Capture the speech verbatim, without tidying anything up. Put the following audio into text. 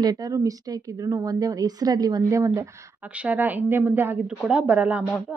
Letter mistake ಇದ್ರೂ, ಒಂದೇ ಒಂದು ಹೆಸರಲ್ಲಿ ಒಂದೇ ಒಂದು ಅಕ್ಷರ ಹಿಂದೆ ಮುಂದೆ ಆಗಿದ್ದರೂ ಕೂಡ ಬರಲ್ಲ ಅಮೌಂಟು.